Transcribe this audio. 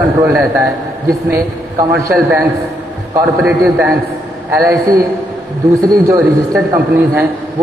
Control रहता है, जिसमें commercial banks, cooperative banks, LIC, दूसरी जो रजिस्टर्ड कंपनीज हैं।